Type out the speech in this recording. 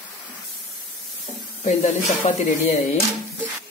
അപ്പോൾ എന്തായാലും ചപ്പാത്തി റെഡിയായി.